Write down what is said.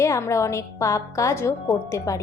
আমরা অনেক পাপ কাজও করতে পারি।